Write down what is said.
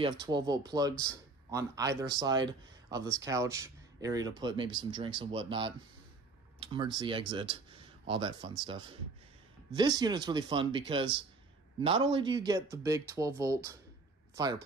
You have 12-volt plugs on either side of this couch area to put maybe some drinks and whatnot. Emergency exit, all that fun stuff. This unit's really fun because not only do you get the big 12-volt fireplace,